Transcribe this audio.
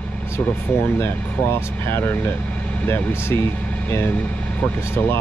Sort of form that cross pattern that we see in Quercus stellata.